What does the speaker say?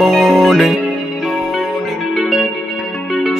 Morning.